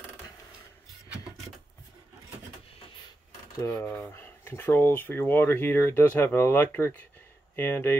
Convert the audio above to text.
The controls for your water heater. It does have an electric and a